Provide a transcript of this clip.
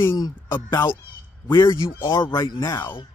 About where you are right now.